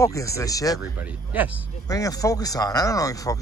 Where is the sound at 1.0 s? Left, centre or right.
Centre.